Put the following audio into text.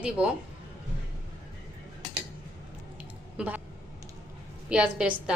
দিব পেঁয়াজ বেরেস্তা।